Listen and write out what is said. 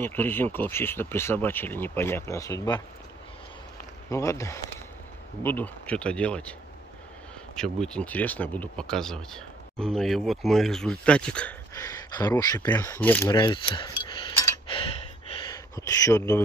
Эту резинку вообще сюда присобачили, непонятная судьба. Ну ладно, буду что-то делать. Что будет интересно, буду показывать. Ну и вот мой результатик. Хороший прям, мне нравится. Вот еще одну.